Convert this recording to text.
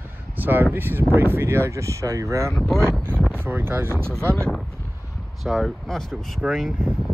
So this is a brief video just to show you around the bike before it goes into valet. So nice little screen.